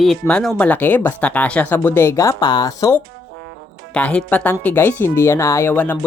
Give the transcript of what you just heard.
Liit man o malaki, basta kasya sa bodega, pasok! Kahit patangke guys, hindi yan aayawan ng